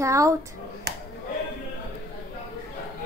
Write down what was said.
Out.